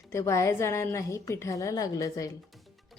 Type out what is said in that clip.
ते वाया जाणार नाही, पिठाला लागलं जाईल.